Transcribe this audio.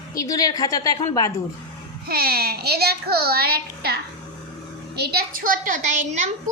ইঁদুরের খাঁচাতে এখন বাদুর। হ্যাঁ, এ দেখো আর একটা, এটা ছোট, তাই এর নাম।